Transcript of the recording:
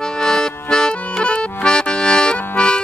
(no speech)